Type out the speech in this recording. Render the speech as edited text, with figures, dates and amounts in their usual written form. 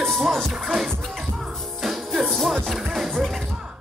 This one's your favorite. This one's your favorite.